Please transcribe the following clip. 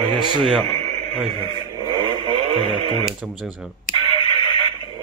先试一下，按一下，看一下功能正不正常。